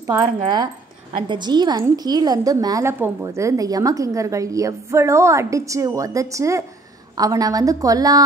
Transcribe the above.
பாருங்க, அந்த ஜீவன் கீழேருந்து மேலே போகும்போது இந்த யமகிங்கர்கள் எவ்வளோ அடித்து உதச்சி அவனை வந்து கொல்லா.